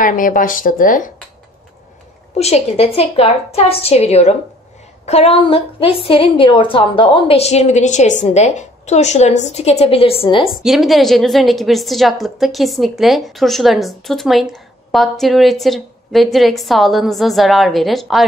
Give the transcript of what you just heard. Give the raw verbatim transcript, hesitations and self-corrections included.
Vermeye başladı. Bu şekilde tekrar ters çeviriyorum. Karanlık ve serin bir ortamda on beş yirmi gün içerisinde turşularınızı tüketebilirsiniz. yirmi derecenin üzerindeki bir sıcaklıkta kesinlikle turşularınızı tutmayın. Bakteri üretir ve direkt sağlığınıza zarar verir.